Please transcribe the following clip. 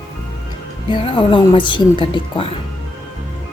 เดี๋ยวเราลองมาชิมกันดีกว่า